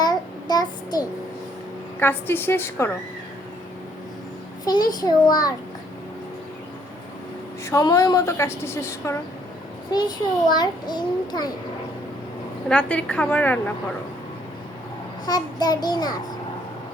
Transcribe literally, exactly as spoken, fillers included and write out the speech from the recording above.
Dusting. কাজটি শেষ করো। Finish your work. সময় মতো কাজটি শেষ করো। Finish your work in time. রাতের খাবার রান্না করো। Have the dinner.